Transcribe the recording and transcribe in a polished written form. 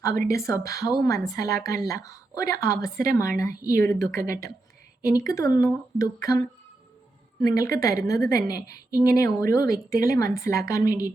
അവരുടെ സ്വഭാവവും മനസ്സിലാക്കാനുള്ള ഒരു അവസരമാണ് ഈ ഒരു ദുഃഖഘട്ടം. എനിക്ക് തോന്നുന്നു ദുഃഖം നിങ്ങൾക്ക് തരുന്നത് തന്നെ ഇങ്ങനെ ഓരോ വ്യക്തികളെ മനസ്സിലാക്കാൻ വേണ്ടിയിട്ട്.